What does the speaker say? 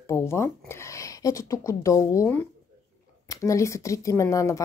Допълва. Ето тук отдолу, нали, са трите имена на